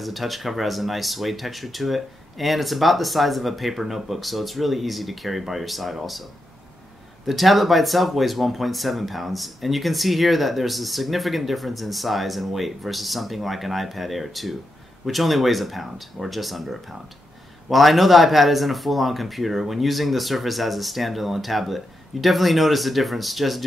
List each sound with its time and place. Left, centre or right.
0.0 s speech: centre
7.2 s speech: centre